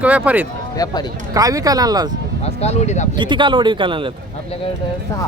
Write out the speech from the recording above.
व्यापारी आहेत? व्यापारी. काय विकायला आणला आज? आज कालवडीत. किती कालवडी विकायला आणल्यात? आपल्याकडे सहा.